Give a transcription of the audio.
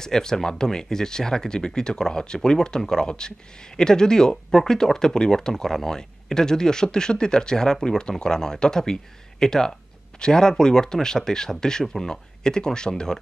অ্যাপসের মাধ্যমে নিজের চেহারাকে যে বিকৃত করা হচ্ছে, পরিবর্তন করা হচ্ছে, এটা যদিও প্রকৃত অর্থে পরিবর্তন করা নয়, এটা যদিও সত্যি সত্যি তার চেহারা পরিবর্তন করা নয়, তথাপি এটা চেহারার পরিবর্তনের সাথে সাদৃশ্যপূর্ণ, এতে কোনো সন্দেহ।